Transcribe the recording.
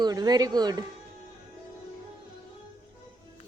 Good, very good.